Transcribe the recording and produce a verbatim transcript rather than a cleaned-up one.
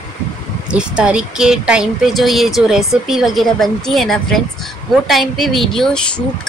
इफ्तारी के टाइम पे जो ये जो रेसिपी वगैरह बनती है ना फ्रेंड्स, वो टाइम पे वीडियो शूट।